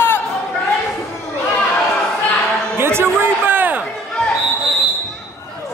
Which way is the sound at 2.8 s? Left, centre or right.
Right.